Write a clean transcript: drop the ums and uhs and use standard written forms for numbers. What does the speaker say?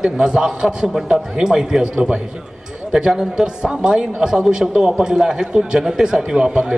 ते नजाकत म्हणतात हे माहिती असलं पाहिजे. त्याच्यानंतर सामाईन असा जो शब्द वापरलेला आहे तो जनतेसाठी वापरलेला.